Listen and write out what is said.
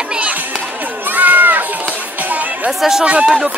Là, ça change un peu de l'opéra.